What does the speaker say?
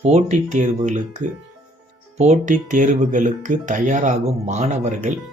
போட்டித் தேர்வுகளுக்கு தயாராகும் மாணவர்கள்.